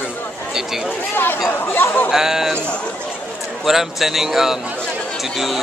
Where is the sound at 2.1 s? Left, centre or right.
Centre.